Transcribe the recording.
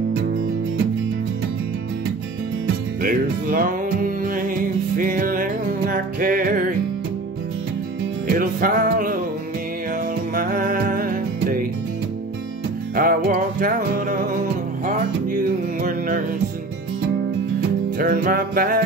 There's a lonely feeling I carry. It'll follow me all my days. I walked out on a heart you were nursing, turned my back.